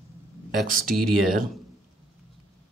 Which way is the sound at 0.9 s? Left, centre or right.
Centre.